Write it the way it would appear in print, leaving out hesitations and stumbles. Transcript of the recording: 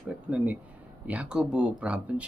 పెట్టనని యాకోబు ప్రార్థన.